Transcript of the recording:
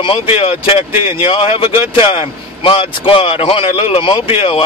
Mobile checked in. Y'all have a good time. Mod Squad, Honolulu Mobile.